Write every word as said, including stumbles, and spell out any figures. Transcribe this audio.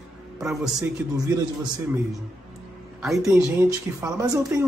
Para você que duvida de você mesmo. Aí tem gente que fala, mas eu tenho